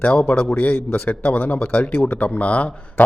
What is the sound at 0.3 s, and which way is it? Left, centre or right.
Speech, left.